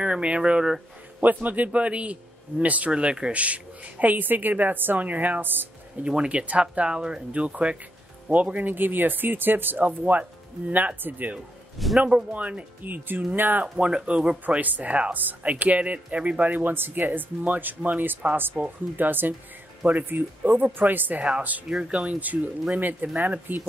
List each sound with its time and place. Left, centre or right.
0.0 s speech: centre
1.2 s speech: right
6.0 s speech: right
12.0 s speech: centre
12.3 s speech: right
13.7 s speech: right
14.4 s speech: right
21.6 s speech: centre
22.0 s speech: right